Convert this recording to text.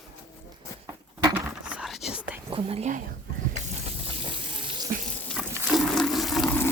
Зараз чистенько наляю.